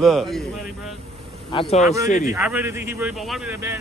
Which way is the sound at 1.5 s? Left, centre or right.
Centre.